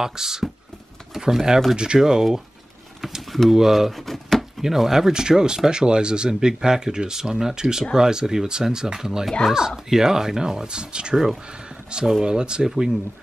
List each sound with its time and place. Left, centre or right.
0.0 s speech: centre
3.2 s speech: centre
3.5 s a sound: centre
4.6 s speech: centre
11.7 s a sound: centre
12.3 s speech: right